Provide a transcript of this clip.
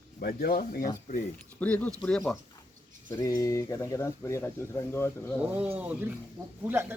Baja dengan spray. Spray tu spray apa? Spray kadang-kadang spray racun serangga tu lah. Oh, jadi kulat tak.